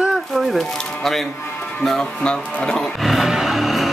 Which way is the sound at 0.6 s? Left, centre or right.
Centre.